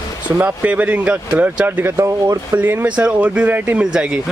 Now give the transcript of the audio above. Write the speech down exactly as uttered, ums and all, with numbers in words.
सो मैं आपको एक बार इनका कलर चार्ट दिखाता हूँ और प्लेन में सर और भी वैरायटी मिल जाएगी।